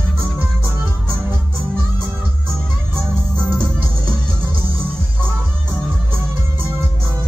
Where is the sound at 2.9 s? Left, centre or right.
Right.